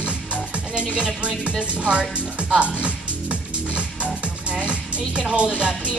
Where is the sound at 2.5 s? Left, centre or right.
Right.